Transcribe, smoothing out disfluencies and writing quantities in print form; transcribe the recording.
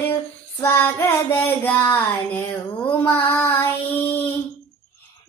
സ്വാഗതഗാനവുമായി.